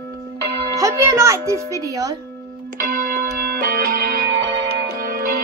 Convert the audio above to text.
Hope you liked this video.